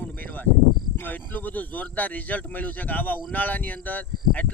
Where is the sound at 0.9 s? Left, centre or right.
Left.